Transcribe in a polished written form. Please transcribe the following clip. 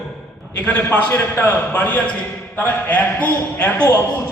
এখানে পাশের একটা বাড়ি আছে, তারা এত এত অবুঝ।